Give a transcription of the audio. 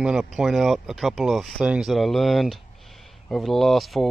I'm going to point out a couple of things that I learned over the last 4